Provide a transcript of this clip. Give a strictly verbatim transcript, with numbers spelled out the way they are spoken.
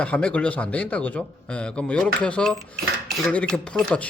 함에 걸려서 안 된다, 그죠? 예, 그러면 요렇게 해서 이걸 이렇게 풀었다.